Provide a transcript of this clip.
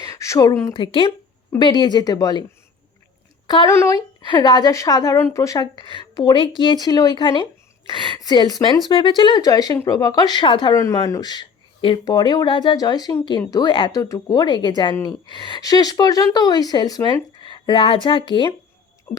Showroom থেকে বেরিয়ে যেতে বলে, কারণ ওই রাজা সাধারণ পোশাক পরে গিয়েছিল ওইখানে। সেলসম্যান ভেবেছিল জয়সিং প্রভাকর সাধারণ মানুষ। এরপরেও রাজা জয়সিং কিন্তু এতটুকুও রেগে যাননি। শেষ পর্যন্ত ওই সেলসম্যান রাজাকে